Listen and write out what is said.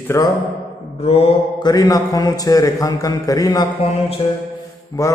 ચિત્ર ડ્રો કરી નાખવાનું છે, રેખાંકન કરી નાખવાનું છે.